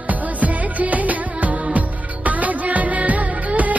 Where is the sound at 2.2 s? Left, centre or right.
Right.